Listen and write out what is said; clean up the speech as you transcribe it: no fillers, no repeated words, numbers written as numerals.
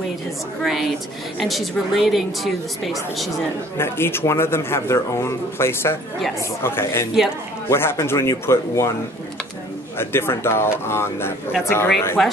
Weight is great, and she's relating to the space that she's in. Now, each one of them have their own playset? Yes. Okay, and yep. What happens when you put a different doll on that? That's a great question.